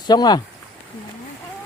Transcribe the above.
Xyoob na.